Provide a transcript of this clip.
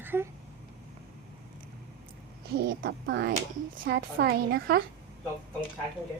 ค่ะ โอเคต่อไปชาร์จไฟนะคะ ต้องชาร์จเครื่อง